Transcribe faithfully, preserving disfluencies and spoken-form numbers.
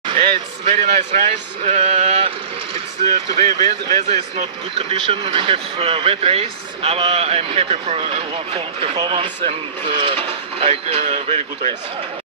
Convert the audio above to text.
It's very nice race. Uh, it's uh, today weather is not good condition. We have uh, wet race. But I'm happy for, for performance and uh, like uh, very good race.